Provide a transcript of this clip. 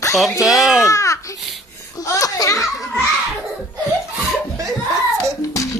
Calm down.